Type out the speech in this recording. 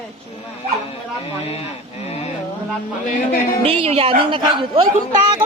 ดีอยู่อย่างหนึ่งนะคะ อยู่โอ้ยคุณตาก็